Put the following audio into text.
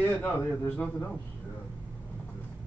Yeah, no, there's nothing else. Yeah.